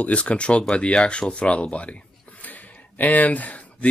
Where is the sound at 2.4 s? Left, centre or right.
Left.